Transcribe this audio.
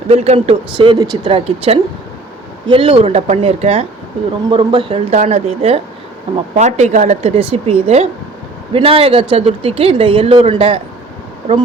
Welcome to Sethu Chitra kitchen. எள்ளு உருண்டை பண்ணியிருக்கேன். இது ரொம்ப ரொம்ப ஹெல்த்தானது. இது நம்ம பாட்டி காலத்து ரெசிபி. இது விநாயகர் சதுர்த்திக்கு இந்த எள்ளு உருண்டை ரொம்ப.